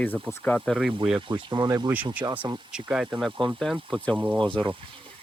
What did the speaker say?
І запускати рибу якусь. Тому найближчим часом чекайте на контент по цьому озеру.